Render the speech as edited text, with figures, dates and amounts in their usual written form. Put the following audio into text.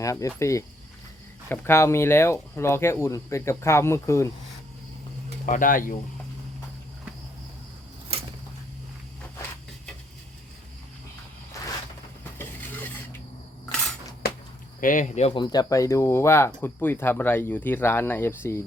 นะครับ FC กับข้าวมีแล้ว รอแค่อุ่นเป็นกับข้าวเมื่อคืน พอได้อยู่ โอเค เดี๋ยวผมจะไปดูว่าคุณปุ้ยทำอะไรอยู่ที่ร้านนะ FC.